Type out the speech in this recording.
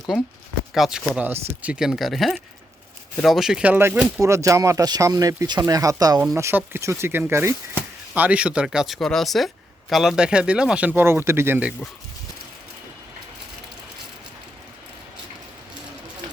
এরকম কাজ করা আছে চিকেন কারি। হ্যাঁ, এটা অবশ্যই খেয়াল রাখবেন, পুরো জামাটা সামনে পিছনে হাতা ওড়না সব কিছু চিকেন কারি আড়ি সুতার কাজ করা আছে। কালার দেখাই দিলাম, আসেন পরবর্তী ডিজাইন দেখব।